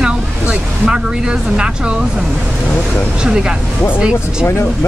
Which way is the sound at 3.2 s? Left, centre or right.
Centre.